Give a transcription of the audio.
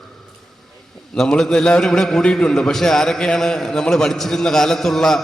നമ്മളിന്ന് എല്ലാവരും ഇവിടെ കൂടിയിട്ടുണ്ട്. പക്ഷേ ആരൊക്കെയാണ് നമ്മൾ പഠിച്ചിരുന്ന കാലത്തുള്ള